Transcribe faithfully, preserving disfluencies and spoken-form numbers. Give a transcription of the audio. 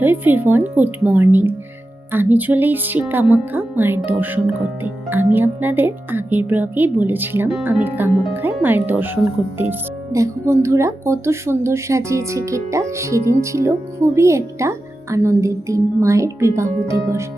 Everyone, good morning. আমি চলে এসেছি কামাখ্যা মায়ের দর্শন করতে। আমি আপনাদের আগের ব্লগেই বলেছিলাম আমি কামাখ্যায় মায়ের দর্শন করতে এসেছি। দেখো বন্ধুরা, কত সুন্দর সাজিয়েছে গেটটা। সেদিন ছিল খুবই একটা আনন্দের দিন, মায়ের বিবাহ দিবস।